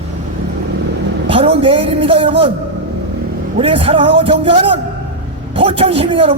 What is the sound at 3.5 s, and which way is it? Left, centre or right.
Speech, right.